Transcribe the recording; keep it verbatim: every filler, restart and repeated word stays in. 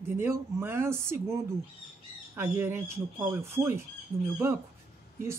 Entendeu? Mas, segundo a gerente no qual eu fui, do meu banco, isso.